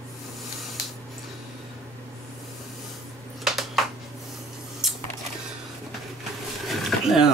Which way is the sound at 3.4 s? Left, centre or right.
Centre.